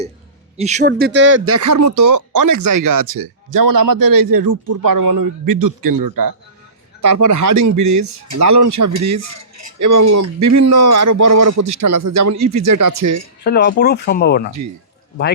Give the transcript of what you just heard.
ঈশ্বরদীতে দেখার মতো অনেক জায়গা আছে, যেমন আমাদের এই যে রূপপুর পারমাণবিক বিদ্যুৎ কেন্দ্রটা, তারপর Hardinge bridge, Lalon Shah bridge এবং বিভিন্ন আরও বড় বড় প্রতিষ্ঠান আছে, যেমন ইপিজেড আছে। আসলে অপরূপ সম্ভাবনা। জি। ভাই।